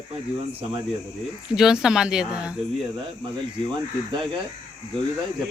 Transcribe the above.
ಜೀವಂತ ಸಮಾಧಿ ಅದ ರೀ. ಜೋನ್ ಸಮಾಧಿ ಅದ. ಗವಿ ಅದ. ಮೊದಲ್ ಜೀವಂತ ಇದ್ದಾಗ ಗವಿದಾಗ.